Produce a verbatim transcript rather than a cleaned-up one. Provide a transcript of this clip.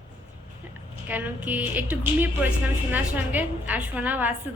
কেন কি একটু ঘুমিয়ে পড়েছিলাম সোনার সঙ্গে, আর সোনাও আসছে।